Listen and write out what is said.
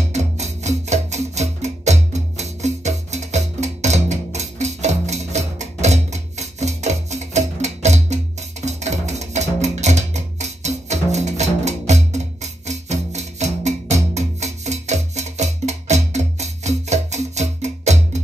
(no speech)